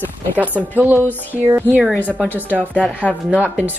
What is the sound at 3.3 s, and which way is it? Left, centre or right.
Speech, right.